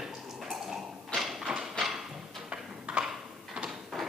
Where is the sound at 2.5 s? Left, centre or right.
Right.